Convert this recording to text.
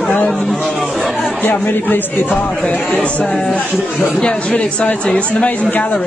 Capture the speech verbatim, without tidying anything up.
Um, yeah, I'm really pleased to be part of it. It's uh, yeah, it's really exciting. It's an amazing gallery.